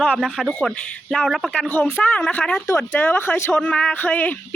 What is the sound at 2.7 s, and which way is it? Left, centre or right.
Speech, left.